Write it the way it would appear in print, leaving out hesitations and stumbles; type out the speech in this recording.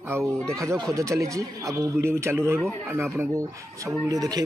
ଆଉ ଦେଖାଯାଉ, ଖୋଜା ଚାଲିଛି। ଆଗକୁ ଭିଡ଼ିଓ ବି ଚାଲୁ ରହିବ, ଆମେ ଆପଣଙ୍କୁ ସବୁ ଭିଡ଼ିଓ ଦେଖେଇବୁ।